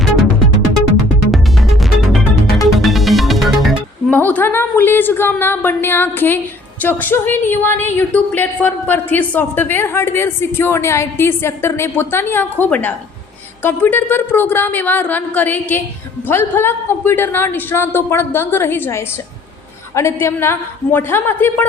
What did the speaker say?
મહુધાના મુલેજ ગામના બંને આંખે ચક્ષુહીન યુવાને યુટ્યુબ પ્લેટફોર્મ પરથી સોફ્ટવેર, હાર્ડવેર શીખ્યો અને IT સેક્ટરને પોતાની આંખો બનાવી. કમ્પ્યુટર પર પ્રોગ્રામ એવા રન કરે કે ભલભલા કમ્પ્યુટરના નિષ્ણાતો પણ દંગ રહી જાય છે અને તેમના મોઢામાંથી પણ.